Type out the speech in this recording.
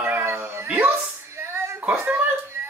Abuse? Question mark?